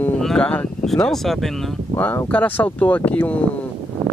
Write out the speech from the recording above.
Não, carro. Não? Sabendo não. Ah, o cara assaltou aqui um.